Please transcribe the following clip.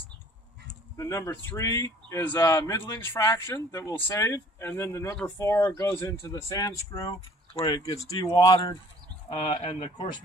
The number 3 is a middlings fraction that we'll save, and then the number 4 goes into the sand screw where it gets dewatered, and the coarse